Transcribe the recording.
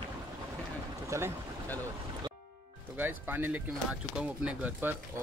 तो चलें, चलो। तो गाइस पानी लेके मैं आ चुका हूँ अपने घर पर।